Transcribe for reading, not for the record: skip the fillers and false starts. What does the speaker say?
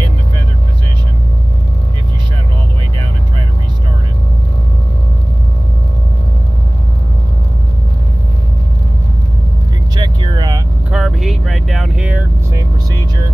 In the feathered position if you shut it all the way down and try to restart it. You can check your carb heat right down here, same procedure.